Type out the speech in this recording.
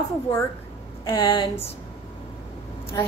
Off of work, and I